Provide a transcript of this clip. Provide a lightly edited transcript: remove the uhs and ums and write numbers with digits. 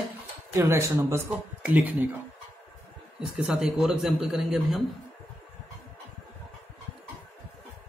Irrational numbers को लिखने का। इसके साथ एक और एग्जांपल करेंगे अभी हम।